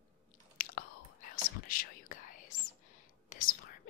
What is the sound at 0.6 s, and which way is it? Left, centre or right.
Chewing, left.